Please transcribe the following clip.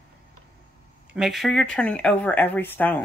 Make sure you're turning over every stone.